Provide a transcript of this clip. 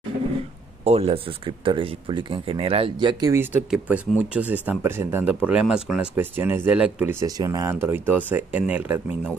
Hola suscriptores y público en general, ya que he visto que pues muchos están presentando problemas con las cuestiones de la actualización a Android 12 en el Redmi Note.